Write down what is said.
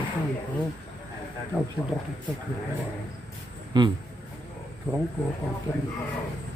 ข้างเขา เจ้าชะดอกเจ้าเถื่อ อืม สองตัวก่อนจน